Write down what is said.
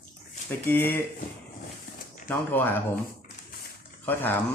ตะกี้ น้องโทรหาผม เขาถาม